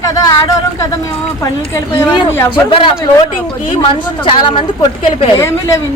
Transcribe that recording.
కదా, ఆడవాళ్ళం కదా, మేము పనులకి వెళ్ళిపోయేవాళ్ళం. చివర ఫ్లోటింగ్ కి మనుషులు చాలా మంది కొట్టుకెళ్ళిపోయారు. ఏమీ లేవు.